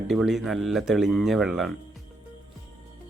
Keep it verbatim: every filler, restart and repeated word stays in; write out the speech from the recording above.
അടിപൊളി നല്ല തെളിഞ്ഞ വെള്ളമാണ്.